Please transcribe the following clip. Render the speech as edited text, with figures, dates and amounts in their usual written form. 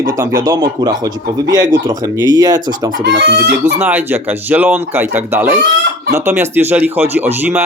Bo tam wiadomo, kura chodzi po wybiegu, trochę mniej je, coś tam sobie na tym wybiegu znajdzie, jakaś zielonka i tak dalej. Natomiast jeżeli chodzi o zimę,